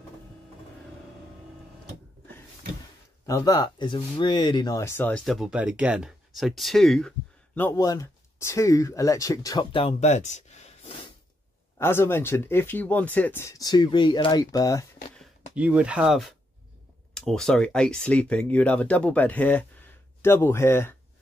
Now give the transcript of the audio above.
Now that is a really nice size double bed again. So two, not one, two electric drop down beds. As I mentioned, if you want it to be an 8 berth, you would have, or sorry, 8 sleeping, you would have a double bed here, double here,